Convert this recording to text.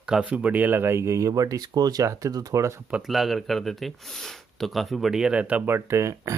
काफ़ी बढ़िया लगाई गई है। बट इसको चाहते तो थोड़ा सा पतला अगर कर देते तो काफ़ी बढ़िया रहता, बट।